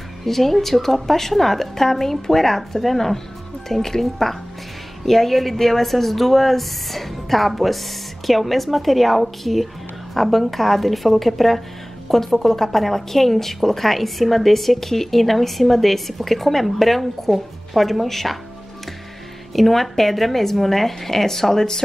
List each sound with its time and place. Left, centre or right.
0.2 s a woman's voice: centre
19.5 s a woman's voice: centre